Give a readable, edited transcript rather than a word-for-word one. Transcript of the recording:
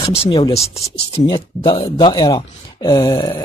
500 ولا 600 دائرة.